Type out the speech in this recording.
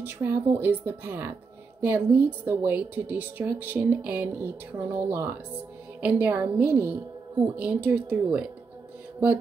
Travel is the path that leads the way to destruction and eternal loss, and there are many who enter through it. But